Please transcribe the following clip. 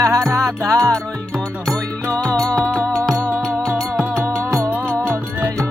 রাধার ওই মন হইল।